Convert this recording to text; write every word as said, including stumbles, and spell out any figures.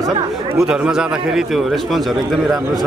बुथहरूमा जाँदाखेरि त्यो रेस्पोन्सहरू एकदमै राम्रो छ।